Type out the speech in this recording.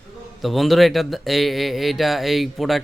তো বন্ধুরা, এই প্রোডাক্ট।